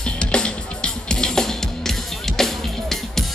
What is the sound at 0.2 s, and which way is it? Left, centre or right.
Music, centre.